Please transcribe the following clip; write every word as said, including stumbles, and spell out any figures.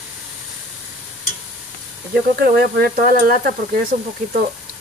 Yo creo que le voy a poner toda la lata porque es un poquito.